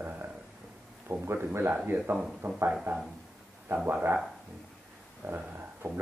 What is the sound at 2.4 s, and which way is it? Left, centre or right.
Speech, right.